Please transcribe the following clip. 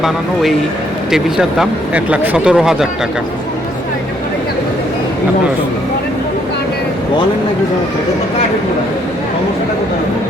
বানানো এই টেবিলটার দাম 1,17,000 টাকা। আপনারা বলেন না কি সমস্যা? এটা তো কাঠের সমস্যাটা কোথায়?